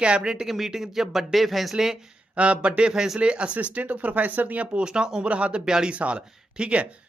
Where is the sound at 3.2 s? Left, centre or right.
Right.